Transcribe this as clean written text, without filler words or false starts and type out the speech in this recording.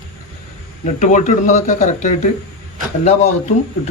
നെട്ട് bolt ഇടുന്നതൊക്കെ കറക്റ്റായിട്ട് എല്ലാ ഭാഗത്തും ഇട്ട്.